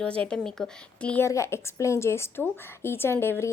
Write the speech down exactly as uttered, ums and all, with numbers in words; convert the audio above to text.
ఈరోజు అయితే మీకు క్లియర్గా ఎక్స్ప్లెయిన్ చేస్తూ each and every.